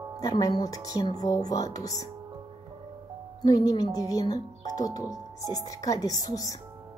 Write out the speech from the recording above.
Dar mai mult chin vouă v-a adus. Nu-i nimeni de vină că totul se strica de sus.